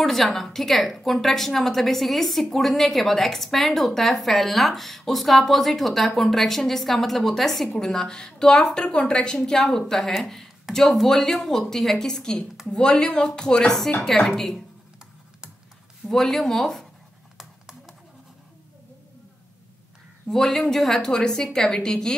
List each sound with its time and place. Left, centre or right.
0.0 s a woman's voice: centre
16.1 s a woman's voice: centre
17.4 s computer keyboard: centre
20.2 s a woman's voice: centre